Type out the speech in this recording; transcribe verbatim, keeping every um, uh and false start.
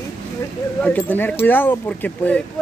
Hay que tener cuidado porque pues.